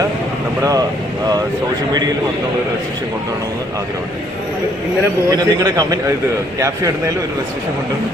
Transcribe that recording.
നമ്മുടെ സോഷ്യൽ മീഡിയയിലും അതിനുള്ള ഒരു റെസ്ട്രിക്ഷൻ കൊണ്ടുവരണമെന്ന് ആഗ്രഹമുണ്ട്. ഇന്നലെ പിന്നെ നിങ്ങളുടെ കമന്റ്, ഇത് ക്യാപ്ഷൻ ഇടുന്നതിലും ഒരു റെസ്ട്രിക്ഷൻ കൊണ്ടുവരണം.